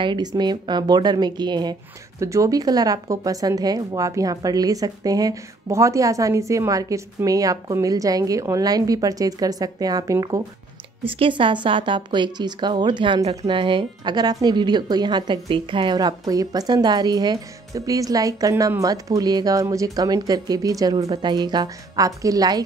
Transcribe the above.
इसमें बॉर्डर में किए हैं। तो जो भी कलर आपको पसंद है वो आप यहाँ पर ले सकते हैं। बहुत ही आसानी से मार्केट में आपको मिल जाएंगे, ऑनलाइन भी परचेज कर सकते हैं आप इनको। इसके साथ साथ आपको एक चीज़ का और ध्यान रखना है, अगर आपने वीडियो को यहाँ तक देखा है और आपको ये पसंद आ रही है तो प्लीज़ लाइक करना मत भूलिएगा और मुझे कमेंट करके भी ज़रूर बताइएगा। आपके लाइक।